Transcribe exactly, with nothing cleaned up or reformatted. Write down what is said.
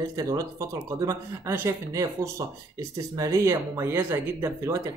التداولات الفترة القادمة. أنا شايف ان هي فرصة استثمارية مميزة جدا في الوقت.